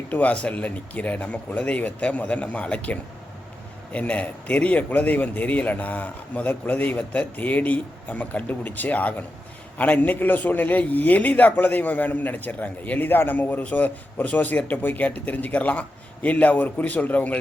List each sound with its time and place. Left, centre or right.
0.1 s a man's voice: left